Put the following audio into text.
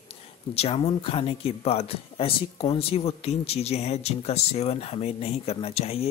जामुन खाने के बाद ऐसी कौन सी वो 3 चीज़ें हैं जिनका सेवन हमें नहीं करना चाहिए।